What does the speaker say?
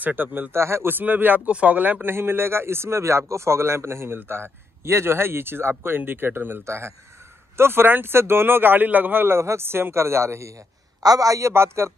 Setup मिलता है। उसमें भी आपको फॉग लैंप नहीं मिलेगा, इसमें भी आपको फॉग लैंप नहीं मिलता है। ये जो है ये चीज़ आपको इंडिकेटर मिलता है। तो फ्रंट से दोनों गाड़ी लगभग लगभग सेम कर जा रही है। अब आइए बात करते।